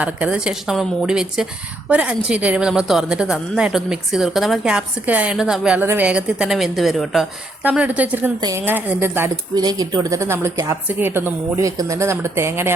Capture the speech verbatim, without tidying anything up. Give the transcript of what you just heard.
മറക്കരുത്. ശേഷം നമ്മൾ മൂടി വെച്ച് ഒരു അഞ്ച് മിനിറ്റ് കഴിയുമ്പോൾ നമ്മൾ തുറന്നിട്ട് നന്നായിട്ടൊന്ന് മിക്സ് ചെയ്ത് കൊടുക്കുക. നമ്മൾ ക്യാപ്സിക്കം ആയതുകൊണ്ട് വളരെ വേഗത്തിൽ തന്നെ വെന്ത് വരും കേട്ടോ. നമ്മൾ എടുത്ത് വെച്ചിരിക്കുന്ന തേങ്ങ ഇതിന്റെ നടുക്കിലേക്ക് ഇട്ട് കൊടുത്തിട്ട് നമ്മൾ ക്യാപ്സിക്കം ഇട്ടൊന്ന് മൂടി വെക്കുന്നുണ്ട്. നമ്മുടെ തേങ്ങയുടെ.